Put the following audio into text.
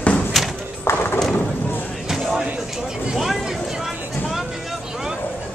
Why are you trying to tie me up, bro?